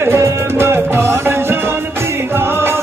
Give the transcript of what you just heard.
मैं प्राण शांति दा।